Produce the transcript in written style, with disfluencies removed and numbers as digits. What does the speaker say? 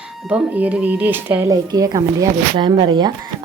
അപ്പം ഈ ഒരു വീഡിയോ ഇഷ്ടമായ ലൈക്ക് ചെയ്യുക, കമൻറ്റ് ചെയ്യുക, അഭിപ്രായം പറയുക.